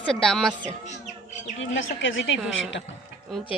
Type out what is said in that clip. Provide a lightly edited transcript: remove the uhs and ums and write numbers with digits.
দাম আছে। পুঁটি মাছের কেজিটাই 200 টাকা। যে।